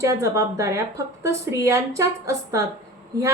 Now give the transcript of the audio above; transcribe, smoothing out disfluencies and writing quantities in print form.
जबाबदाऱ्या फक्त स्त्रियांच्याच असतात ह्या.